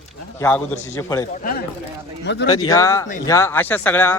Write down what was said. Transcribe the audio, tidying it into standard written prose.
ह्या अगोदरची जे फळ आहेत, तर ह्या अशा सगळ्या.